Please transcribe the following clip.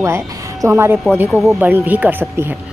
हुआ है तो हमारे पौधे को वो बर्न भी कर सकती है।